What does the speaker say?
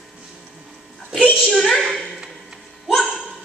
A pea shooter? What?